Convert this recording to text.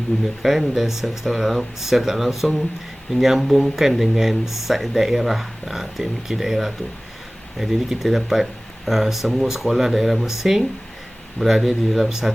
Digunakan dan secara tak langsung menyambungkan dengan site daerah, TMK daerah tu. Jadi kita dapat semua sekolah daerah Mersing berada di dalam.